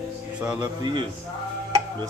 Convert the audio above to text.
It's all up to you.